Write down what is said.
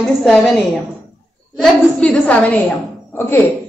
The 7 a.m. Let this be the 7 a.m. Okay.